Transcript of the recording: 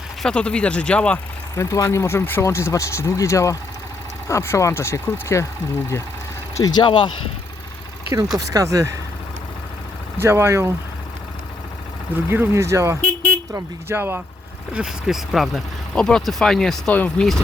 Światło to widać, że działa. Ewentualnie możemy przełączyć, zobaczyć, czy długie działa. A przełącza się krótkie, długie. Czyli działa. Kierunkowskazy działają. Drugi również działa. Trąbik działa. Także wszystko jest sprawne. Obroty fajnie stoją w miejscu.